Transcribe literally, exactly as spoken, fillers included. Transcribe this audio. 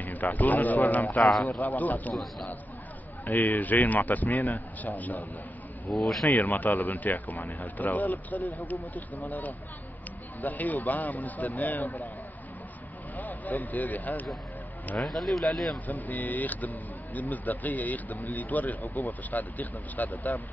نتاع تونس ولا نتاع الرابع نتاع تونس؟ اي، جايين معتصمين. ان شاء الله. وشنو هي المطالب نتاعكم يعني هل تراو؟ مطالب تخلي الحكومة تخدم على روحها، نضحيو بعام ونستناو، فهمت؟ هذه حاجة. خليو الاعلام، فهمتني، يخدم بالمصداقيه، يخدم اللي توري الحكومة فاش قاعدة تخدم، فاش قاعدة تعمل.